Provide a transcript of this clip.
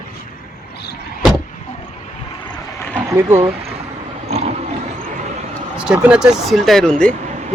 మీకు స్టెప్ని వచ్చేసి సిల్ టైర్ ఉంది.